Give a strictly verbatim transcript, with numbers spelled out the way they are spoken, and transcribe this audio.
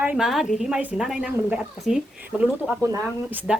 Ay maghihimay si nanay ng malunggay at kasi magluluto ako ng isda.